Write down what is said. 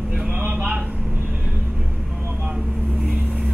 Se llamaba Bass.